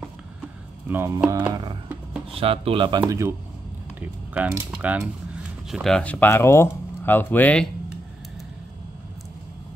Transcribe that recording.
Nomor 187. Jadi bukan, sudah separuh, halfway.